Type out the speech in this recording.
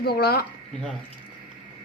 16 ล้อ ไม่ใช่